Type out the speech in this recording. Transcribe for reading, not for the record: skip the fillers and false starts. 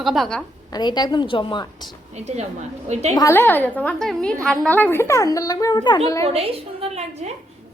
ফাঁকা ফাঁকা, আর এটা একদম জমাট। এটা জমাট, ওইটাই ভালোই হয়েছে। তোমার তো এমনি ঠান্ডা লাগবে, ঠান্ডা লাগবে, আমার ঠান্ডা লাগবে। পরেই সুন্দর লাগছে।